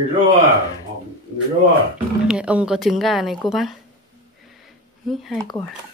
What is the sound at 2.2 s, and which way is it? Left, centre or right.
Speech, centre.